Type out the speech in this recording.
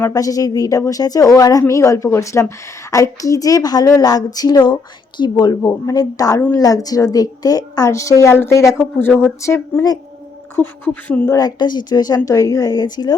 আমার পাশে যেই দিদিটা বসে আছে ও আর আমি গল্প করছিলাম। আর কি যে ভালো লাগছিল কি বলবো, মানে দারুণ লাগছিল দেখতে। আর সেই আলোতেই দেখো পুজো হচ্ছে, মানে খুব খুব সুন্দর একটা সিচুয়েশান তৈরি হয়ে গেছিলো।